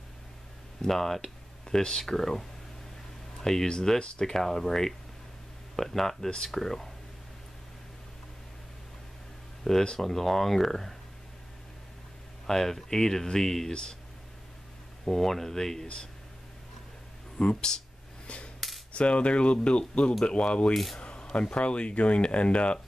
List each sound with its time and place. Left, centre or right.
0.8 s speech: centre
3.3 s a sound: centre
4.0 s speech: left
4.3 s speech: centre
9.9 s speech: centre
12.4 s speech: centre
15.0 s speech: centre
17.4 s speech: left
18.2 s coin: left
18.9 s speech: left
20.7 s speech: centre
21.0 s speech: left